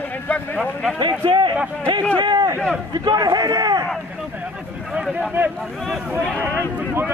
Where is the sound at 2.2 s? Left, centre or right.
Right.